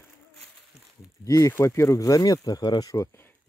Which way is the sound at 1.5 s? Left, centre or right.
Left.